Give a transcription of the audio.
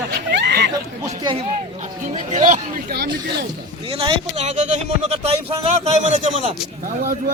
फक्त कुस्ती आहे. ते नाही, पण आगागाही म्हणू नका. टाइम सांगा, काय म्हणायचं मला.